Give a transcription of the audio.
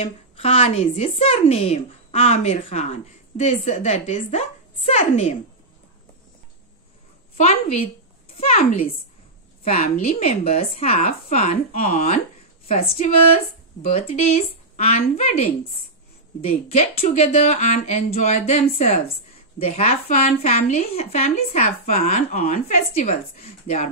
Khan is his surname. Aamir Khan. That is the surname. Fun with families. Family members have fun on festivals, birthdays and weddings. They get together and enjoy themselves. They have fun. Families have fun on festivals. They are